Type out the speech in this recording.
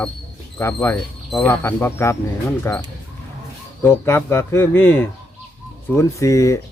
กลับไว้ เพราะว่าคันบ่กลับนี่มันก็ ตัวกลับก็คือมี 04